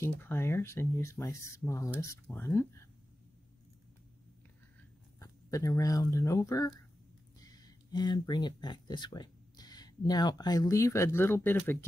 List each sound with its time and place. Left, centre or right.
0.0 s speech: centre
5.2 s speech: centre